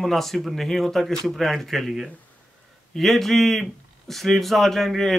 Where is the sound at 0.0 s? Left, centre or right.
Centre.